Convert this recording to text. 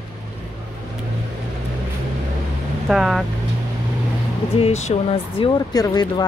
Так, где еще у нас Dior? Первые два.